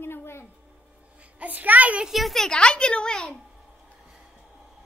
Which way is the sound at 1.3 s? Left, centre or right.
Right.